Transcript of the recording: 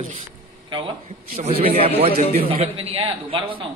क्या हुआ? समझ में नहीं आया, बहुत जल्दी हो गया। समझ में नहीं आया, दोबारा बताऊं।